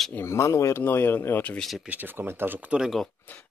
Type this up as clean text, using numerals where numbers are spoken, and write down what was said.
I Manuel Neuer. I oczywiście piszcie w komentarzu, którego